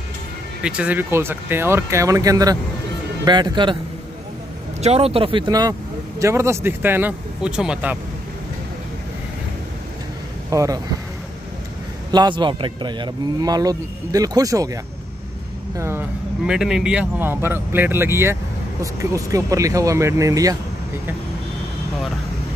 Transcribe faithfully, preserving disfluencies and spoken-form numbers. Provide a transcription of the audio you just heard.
पीछे से भी खोल सकते हैं। और कैबन के अंदर बैठकर चारों तरफ इतना ज़बरदस्त दिखता है ना, पूछो मत आप। और लाजवाब ट्रैक्टर है यार, मान लो दिल खुश हो गया। मेड इन इंडिया वहाँ पर प्लेट लगी है, उसके उसके ऊपर लिखा हुआ मेड इन इंडिया, ठीक है। और।